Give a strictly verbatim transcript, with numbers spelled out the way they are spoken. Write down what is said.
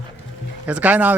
याचं काय नाव?